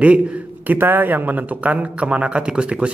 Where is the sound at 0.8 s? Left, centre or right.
Right.